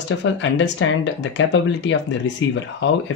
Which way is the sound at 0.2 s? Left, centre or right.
Left.